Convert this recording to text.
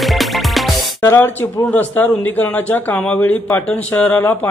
कराड चिपळूण रस्ता रुंदीकरणाच्या कामावेळी पाटण शहराला.